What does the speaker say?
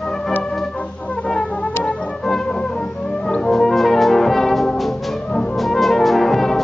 (no speech)